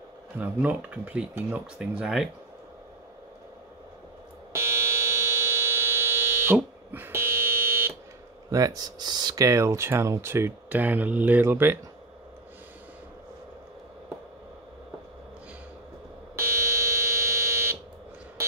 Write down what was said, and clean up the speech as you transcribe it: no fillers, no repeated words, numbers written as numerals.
And I've not completely knocked things out. Oh, let's scale channel 2 down a little bit.